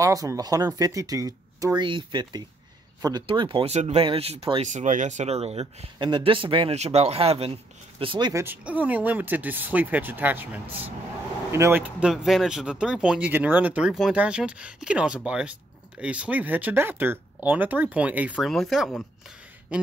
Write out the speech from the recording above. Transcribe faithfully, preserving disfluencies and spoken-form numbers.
From a hundred fifty to three fifty for the three points. The advantage is price, like I said earlier, and the disadvantage about having the sleeve hitch, you're only limited to sleeve hitch attachments. You know, like the advantage of the three point, you can run the three point attachments. You can also buy a, a sleeve hitch adapter on a three point A-frame like that one. And